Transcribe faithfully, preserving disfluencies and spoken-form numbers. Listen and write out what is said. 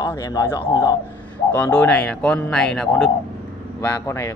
Thì em nói rõ không rõ. Còn đôi này là con này là con đực và con này là.